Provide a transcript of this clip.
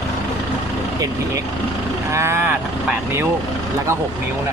NPX 8 นิ้วแล้วก็ 6 นิ้วนะ